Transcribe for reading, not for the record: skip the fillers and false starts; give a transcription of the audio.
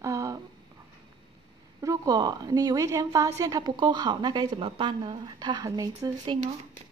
如果你有一天发现他不够好，那该怎么办呢？他很没自信哦。